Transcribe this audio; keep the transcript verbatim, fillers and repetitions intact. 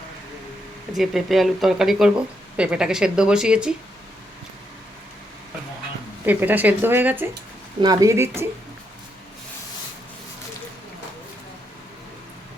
যে পেঁপে আলুর তরকারি করব, পেঁপেটাকে সেদ্ধ বসিয়েছি, পেঁপেটা সেদ্ধ হয়ে গেছে, নামিয়ে দিচ্ছি।